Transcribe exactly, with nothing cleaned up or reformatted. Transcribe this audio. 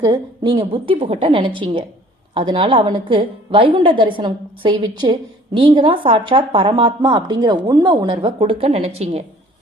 நீங்க புத்தி புகட்ட நினைச்சீங்க. அதனால அவனுக்கு வைகுண்ட தரிசனம் செய்விச்சு நீங்க தான் சாட்சாத் பரமாத்மா அப்படிங்கிற உண்மை உணர்வை கொடுக்க நினைச்சீங்க.